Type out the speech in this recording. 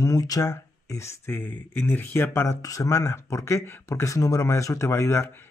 Mucha energía para tu semana. ¿Por qué? Porque ese número maestro te va a ayudar.